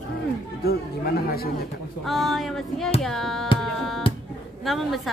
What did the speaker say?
Itu gimana hasilnya, Kak? Yang pastinya ya nggak membesar.